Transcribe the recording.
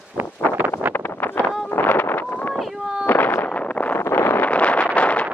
ลมโอยวอย